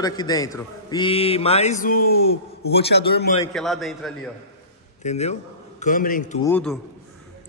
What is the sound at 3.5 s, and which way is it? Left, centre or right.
Speech, centre.